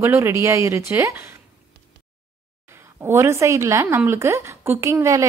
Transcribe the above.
பொங்கலும் ரெடி ஆயிருச்சு. ஒரு சைடில் நம்மளுக்கு குக்கிங் வேலை.